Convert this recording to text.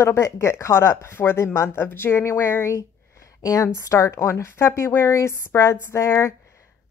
Little bit, get caught up for the month of January and start on February's spreads there.